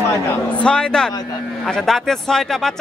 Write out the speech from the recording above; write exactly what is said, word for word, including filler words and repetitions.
ছয় দাঁত। আচ্ছা, দাঁতের ছয়টা। বাচ্চা।